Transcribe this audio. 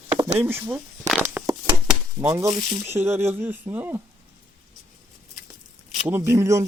Neymiş bu? Mangal için bir şeyler yazıyorsun ama. Bunun 1 milyon.